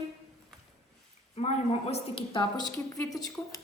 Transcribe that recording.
Маємо ось такі тапочки в квіточку.